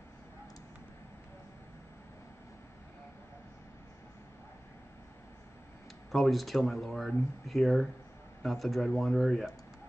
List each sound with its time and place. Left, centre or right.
6.1 s speech: centre